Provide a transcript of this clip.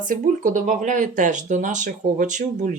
Цибульку додаю теж до наших овочів бульйону.